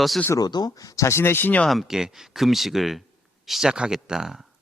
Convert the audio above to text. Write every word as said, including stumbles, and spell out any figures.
스스로도 자신의 시녀와 함께 금식을 시작하겠다.